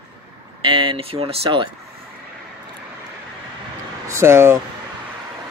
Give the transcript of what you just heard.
and if you want to sell it. So.